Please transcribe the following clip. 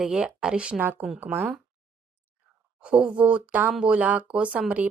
ಅರಿಶಿನ ಕುಂಕುಮ, ಹೂವು, ತಾಂಬೂಲ, ಕೋಸಂಬರಿ.